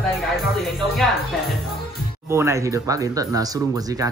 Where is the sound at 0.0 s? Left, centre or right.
Centre.